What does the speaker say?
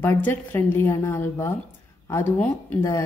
budget ஃப்ரெண்ட்லியான halwa, அதுவும் இந்த